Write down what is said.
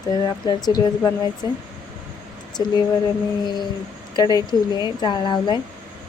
तर आपल्याला चुलीवरच बनवायचं आहे. चुलीवर मी कढई ठेवली आहे, जाळ लावला आहे.